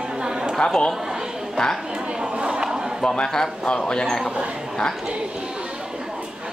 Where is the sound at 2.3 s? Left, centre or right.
Right.